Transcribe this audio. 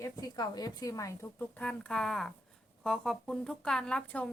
FC เก่า FC ใหม่ทุกๆท่านค่ะ ขอขอบคุณทุกการรับชม